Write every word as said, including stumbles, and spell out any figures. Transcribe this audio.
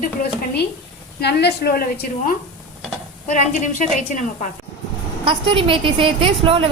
Close பண்ணி நல்ல ஸ்லோவில் வச்சுருவோம். ஒரு அஞ்சு நிமிஷம் கழித்து நம்ம பார்க்கலாம். கஸ்தூரி மேத்தி சேர்த்து ஸ்லோவில்.